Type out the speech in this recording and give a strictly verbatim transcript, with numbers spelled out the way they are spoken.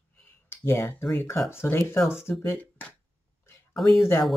Yeah, Three of Cups. So they felt stupid. I'm gonna use that word.